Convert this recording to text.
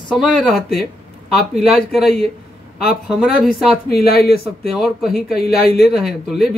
समय रहते आप इलाज कराइए। आप हमारा भी साथ में इलाज ले सकते हैं और कहीं का इलाज ले रहे हैं तो ले भी।